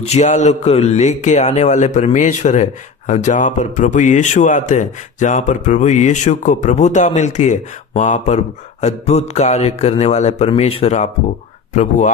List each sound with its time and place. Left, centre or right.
0.0 s a man's voice: left